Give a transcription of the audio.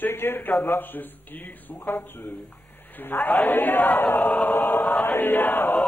Siekierka dla wszystkich słuchaczy.